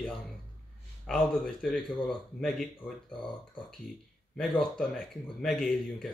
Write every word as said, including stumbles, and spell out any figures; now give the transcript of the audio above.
Áldott vagy örökkévaló, meg, hogy a, aki megadta nekünk, hogy megéljünk.